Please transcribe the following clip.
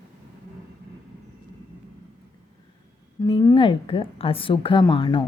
നിങ്ങൾക്ക് അസുഖമാണോ?